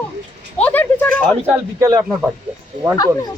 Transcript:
ওদের বিচার। আমি কাল বিকেলে আপনার বাড়ি যাচ্ছি।